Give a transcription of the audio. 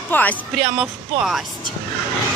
Пасть, прямо в пасть.